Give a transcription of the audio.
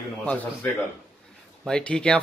नमस्ते, सत श्री अकाल। भाई ठीक है।